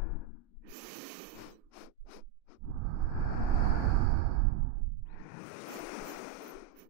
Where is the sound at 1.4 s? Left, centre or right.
Left.